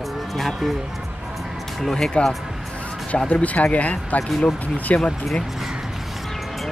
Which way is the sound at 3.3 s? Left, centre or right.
Left.